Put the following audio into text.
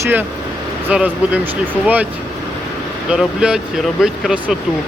Ще зараз будемо шліфувати, доробляти і робити красоту.